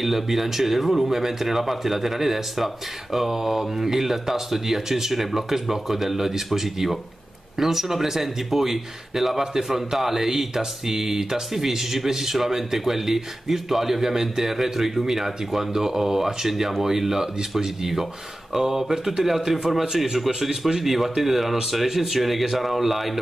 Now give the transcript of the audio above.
Il bilanciere del volume, mentre nella parte laterale destra il tasto di accensione, blocco e sblocco del dispositivo. Non sono presenti poi nella parte frontale i tasti fisici, bensì solamente quelli virtuali, ovviamente retroilluminati quando accendiamo il dispositivo. Per tutte le altre informazioni su questo dispositivo attendete la nostra recensione che sarà online.